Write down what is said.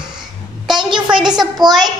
Thank you for the support.